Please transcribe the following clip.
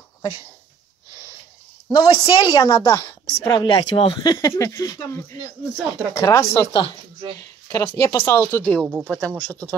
Новоселья треба справляти вам. Чуть-чуть там завтра. Красота. Вже. Я поставила туди обув, тому що тут.